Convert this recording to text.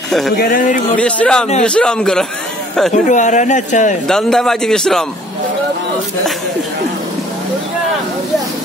वो कह रहे हैं मेरी विश्राम विश्राम करो। फोटो आ रहा है ना, अच्छा है। धंधाबाजी विश्राम।